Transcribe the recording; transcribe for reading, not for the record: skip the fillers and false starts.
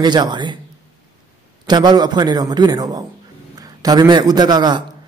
ခဲ့ကြပါတယ်။တံပါတို့အဖွဲ့နဲ့တော့မတွေ့နိုင်တော့ပါဘူး။ဒါပေမဲ့ဦးသက်ကက